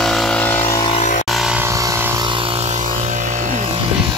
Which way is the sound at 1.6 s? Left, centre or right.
Right.